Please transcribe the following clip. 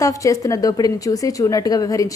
చేస్తున్న దోపిడీని చూసి చూడనట్టుగా వ్యవహరించారు.